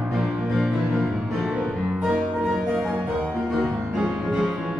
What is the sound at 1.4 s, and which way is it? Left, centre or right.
Music, centre.